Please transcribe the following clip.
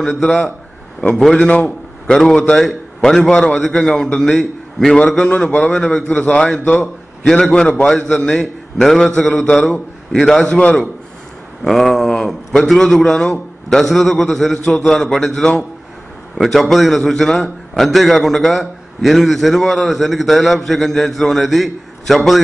నిద్ర, భోజనం కరువు అవుతాయి. పనిభారం అధికంగా ఉంటుంది. మీ వర్గంలోని బలమైన వ్యక్తుల సహాయంతో కీలకమైన బాధ్యతల్ని నెరవేర్చగలుగుతారు. ఈ రాశివారు ప్రతిరోజు కూడాను దశరథ కృత శని స్తోత్రాన్ని పఠించడం చెప్పదగిన సూచన. అంతేకాకుండా 8 శనివారాల శనికి తైలాభిషేకం చేయించడం అనేది చెప్పదగిన.